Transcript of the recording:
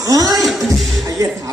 เฮ้ย ไอ้เหี้ยถาม